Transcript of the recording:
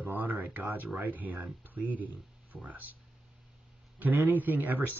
Honor at God's right hand, pleading for us. Can anything ever